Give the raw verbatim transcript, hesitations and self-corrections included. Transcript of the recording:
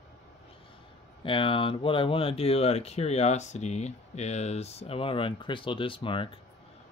And what I want to do out of curiosity is I want to run CrystalDiskMark.